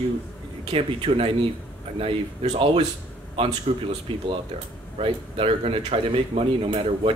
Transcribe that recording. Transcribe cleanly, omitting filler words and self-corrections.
You can't be too naive. There's always unscrupulous people out there, right? That are going to try to make money no matter what.